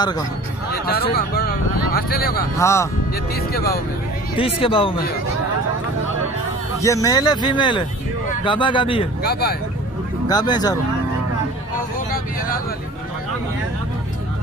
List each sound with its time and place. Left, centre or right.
0.8 s speech: left
2.5 s speech: centre
3.3 s speech: left
4.4 s speech: centre
6.8 s speech: centre
9.2 s speech: left
10.2 s speech: centre